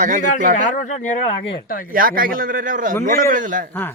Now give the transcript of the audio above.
ಈಗ 6 ವರ್ಷ ನೇರಗಳು ಆಗೇ ಇಲ್ಲ. ಯಾಕಾಗಿಲ್ಲ ಅಂದ್ರೆ ಅವ್ರು ನೋಡ ಬೆಳೆದಿಲ್ಲ.